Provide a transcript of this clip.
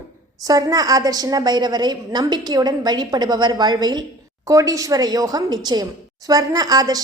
ஸ்வர்ண ஆகர்ஷண பைரவரை நம்பிக்கையுடன் வழிபடுபவர் வாழ்வில் கோடீஸ்வர யோகம் நிச்சயம். ஸ்வர்ண ஆதர்ஷ.